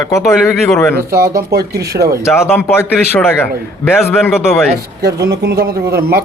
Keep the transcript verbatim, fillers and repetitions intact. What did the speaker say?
কত হইলে বিক্রি করবেন? চা দাম পঁয়ত্রিশশো টাকা ভাই। চা দাম পঁয়ত্রিশশো টাকা। ভাই। বেচবেন কত ভাই? আজকের জন্য কোনো দাম।